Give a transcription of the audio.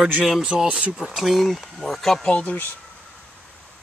Jambs all super clean, more cup holders.